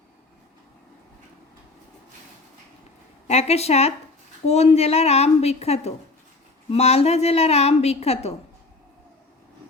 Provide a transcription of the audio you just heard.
1-7, কোন জেলার আম বিখ্যাত? মালদা জেলার আম বিখ্যাত।